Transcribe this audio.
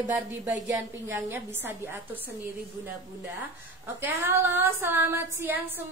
Lebar di bagian pinggangnya bisa diatur sendiri bunda-bunda. Oke, halo, selamat siang semua.